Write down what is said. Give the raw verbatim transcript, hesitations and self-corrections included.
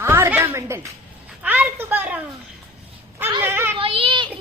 ஆறு தான் மெண்டல். ஆறுக்கு போறோம். போய்.